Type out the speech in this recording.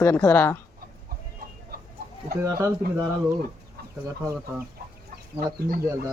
కానీ కదరా. ఇక్కడ కట్టాలి పిన్ని దారాలు, ఇక్కడ కట్టాలట, మళ్ళీ కిందికి చేయాలి.